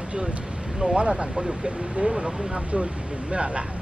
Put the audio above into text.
Chơi. Nó là thằng có điều kiện như thế mà nó không ham chơi thì mình mới là lạ.